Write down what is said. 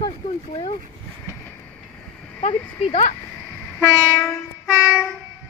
It's going slow. If I could speed up.